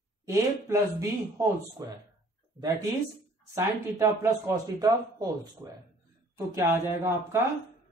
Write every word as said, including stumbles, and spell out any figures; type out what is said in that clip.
A plus B whole square, that is sine theta plus cos theta whole square. तो क्या आ जाएगा आपका?